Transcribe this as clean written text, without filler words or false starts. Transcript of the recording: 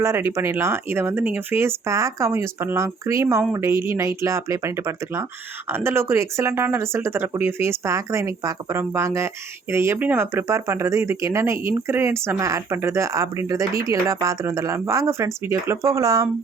Ready பண்ணிடலாம். இதை வந்து நீங்கள் ஃபேஸ் பேக்காகவும் யூஸ் பண்ணலாம், க்ரீமாகவும் டெய்லி நைட்டில் அப்ளை பண்ணிட்டு படுத்துக்கலாம். அந்தளவுக்கு ஒரு எக்ஸலண்ட்டான ரிசல்ட் தரக்கூடிய ஃபேஸ் பேக் தான் இன்றைக்கி பார்க்க போகிறோம். வாங்க, இதை எப்படி நம்ம ப்ரிப்பேர் பண்ணுறது, இதுக்கு என்னென்ன இன்க்ரீடியன்ட்ஸ் நம்ம ஆட் பண்ணுறது அப்படின்றத டீட்டெயிலாக பார்த்துட்டு வந்துடலாம். வாங்க ஃப்ரெண்ட்ஸ், வீடியோக்குள்ளே போகலாம்.